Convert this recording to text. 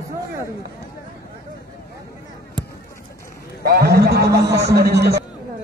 बहुत ही कमाल का शॉट।